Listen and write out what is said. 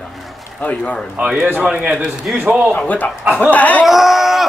Oh, you are running. Oh, he is running in. There's a huge hole. Oh, what the heck?